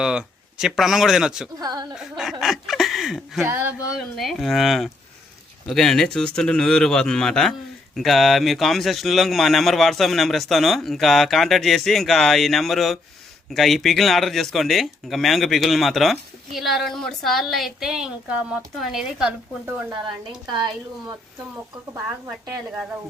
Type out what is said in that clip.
చిప్పుడు అన్నం కూడా తినొచ్చు. అవును, చాలా బాగుంది. ఓకేనండి, చూస్తుంటే నూరిపోతుంది అనమాట. ఇంకా మీ కామెంట్ సెక్షన్లో మా number, WhatsApp number ఇస్తాను. ఇంకా కాంటాక్ట్ చేసి ఇంకా ఈ నెంబరు, ఇంకా ఈ పికిల్ని ఆర్డర్ చేసుకోండి. ఇంకా మ్యాంగో పికిల్ని మాత్రం. ఇలా 2-3 సార్లు అయితే ఇంకా మొత్తం అనేది కలుపుకుంటూ ఉండాలండి. ఇంకా ఆయిల్ మొత్తం ముక్కకు బాగా పట్టేయాలి కదా.